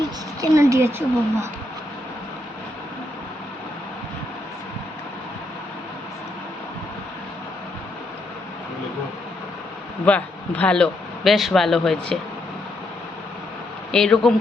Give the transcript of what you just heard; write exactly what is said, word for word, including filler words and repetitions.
কেন দিয়েছো বাবা? বাহ, ভালো, বেশ ভালো হয়েছে। এইরকম।